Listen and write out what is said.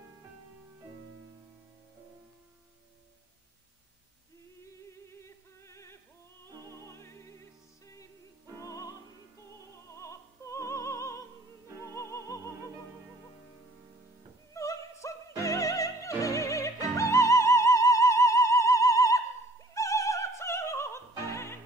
Dite voi se in tanto affanno non son degno di pietà, no, son degno.